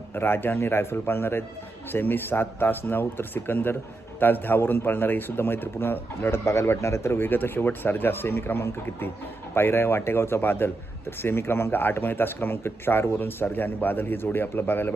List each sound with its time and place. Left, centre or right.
0.1 s speech: left
6.4 s speech: left